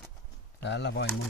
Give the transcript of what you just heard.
Täällä vaimon.